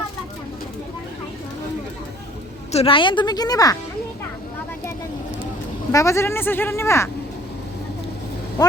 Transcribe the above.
তো রায়ান, তুমি কি নিবা? বাবা যেটা নিছে সেটা নিবা?